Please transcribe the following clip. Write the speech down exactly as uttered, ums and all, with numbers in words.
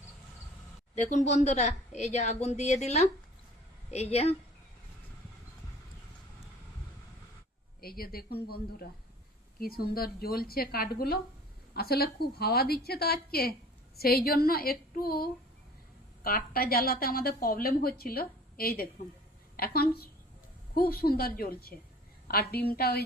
দেখুন বন্ধুরা, এই যে আগুন দিয়ে দিলাম, এই যে এই যে দেখুন বন্ধুরা কি সুন্দর জ্বলছে কাঠগুলো। আসলে খুব হাওয়া দিচ্ছে তো আজকে, সেই জন্য একটু কাঠটা জ্বালাতে আমাদের প্রবলেম হচ্ছিল। এই দেখুন এখন খুব সুন্দর জ্বলছে। আর ডিমটা ওই।